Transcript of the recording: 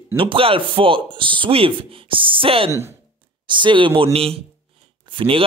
Nou pral fè w swiv sèn seremoni fineray.